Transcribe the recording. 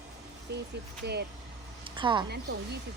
47 ค่ะ อันนั้นส่ง20